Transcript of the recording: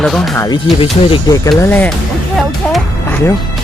เราต้องหาวิธีไปช่วยเด็กๆกันแล้วแหละ โอเค โอเค เร็ว